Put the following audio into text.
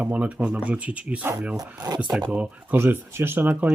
Monet można wrzucić i sobie z tego korzystać. Jeszcze na koniec.